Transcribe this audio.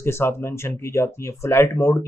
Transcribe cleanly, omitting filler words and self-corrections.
के साथ मेंशन की जाती हैं। Flight mode.